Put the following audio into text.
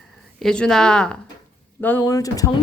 예준아, 너는 오늘 좀 정리.